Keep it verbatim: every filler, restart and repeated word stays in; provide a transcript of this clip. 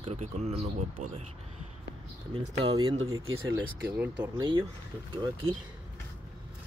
Creo que con uno no voy a poder. También estaba viendo que aquí se les quebró el tornillo, el que va aquí.